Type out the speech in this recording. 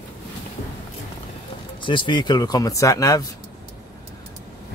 So this vehicle will come with sat-nav.